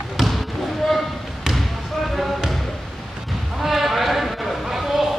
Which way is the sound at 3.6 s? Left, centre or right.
Centre.